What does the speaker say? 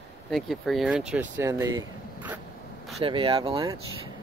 Thank you for your interest in the Chevy Avalanche.